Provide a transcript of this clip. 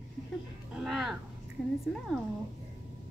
Mouth. In his mouth.